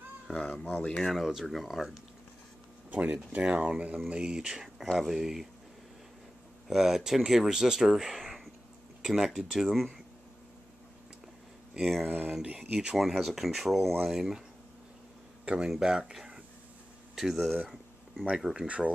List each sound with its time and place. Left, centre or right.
0.3 s speech: centre
1.1 s speech: centre
2.9 s speech: right; by 5.5 s centre
6.7 s speech: centre
11.8 s speech: centre
12.1 s speech: right
12.5 s speech: centre
15.4 s speech: centre